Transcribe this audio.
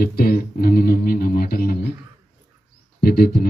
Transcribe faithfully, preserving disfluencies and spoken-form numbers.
చెప్తే నన్ను నమ్మి, నా మాటలు నమ్మి పెద్ద ఎత్తున.